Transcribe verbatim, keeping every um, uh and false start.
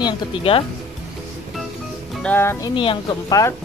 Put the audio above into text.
Yang ketiga, dan ini yang keempat.